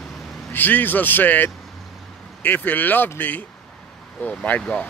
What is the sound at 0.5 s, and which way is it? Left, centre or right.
Speech, left.